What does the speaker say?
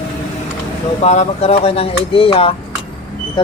So para magkaroon kayo ng idea, ito.